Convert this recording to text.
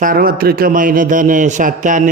సార్వత్రికమైనదనే సత్యాన్ని.